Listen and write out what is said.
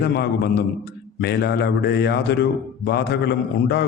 ഭേദമാകുമെന്നും മേലാൽ അവിടെ യാതൊരു ബാധകളും.